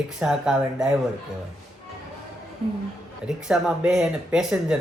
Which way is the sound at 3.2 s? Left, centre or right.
Centre.